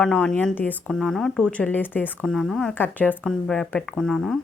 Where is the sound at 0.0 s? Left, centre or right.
Centre.